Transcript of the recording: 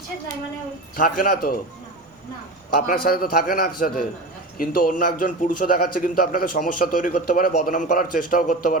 মানে থাকে না তো? না। আপনার সাথে তো থাকে না একসাথে, কিন্তু অন্য একজন পুরুষও দেখাচ্ছে, কিন্তু আপনাকে সমস্যা তৈরি করতে পারে, বদনাম করার চেষ্টাও করতে পারে।